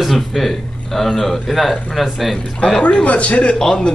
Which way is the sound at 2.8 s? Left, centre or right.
Left.